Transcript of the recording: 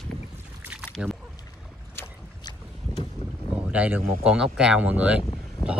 Ồ, đây được một con ốc cao mọi người. Trời.